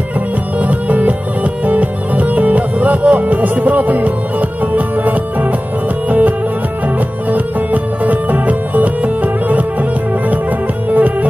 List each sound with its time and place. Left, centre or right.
0.6 s music: right